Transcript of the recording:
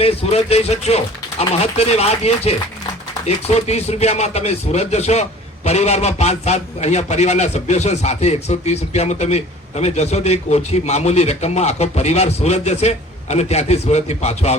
સુરત જઈ શકશો. આ મહત્વની વાત એ છે, 130 રૂપિયામાં તમે સુરત જશો. પરિવારમાં 5-7 અહીંયા પરિવારના સભ્યો છે, સાથે 130 રૂપિયામાં તમે જશો તો એક ઓછી મામૂલી રકમમાં આખો પરિવાર સુરત જશે અને ત્યાંથી સુરતથી પાછો આવશે.